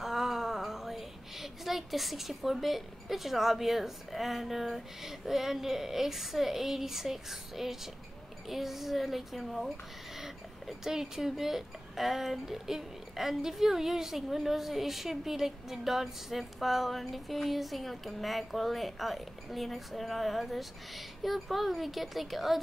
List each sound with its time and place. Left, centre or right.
0.0 s a woman's voice: centre
10.8 s speech: centre